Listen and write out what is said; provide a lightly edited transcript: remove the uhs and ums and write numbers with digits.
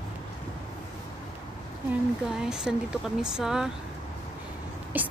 Ayan guys, nandito kami sa